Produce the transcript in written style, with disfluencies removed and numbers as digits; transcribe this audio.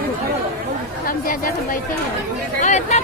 सब जा जा के बैठे हैं। और इतना।